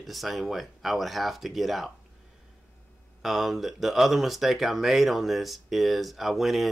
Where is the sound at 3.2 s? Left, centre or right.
Centre.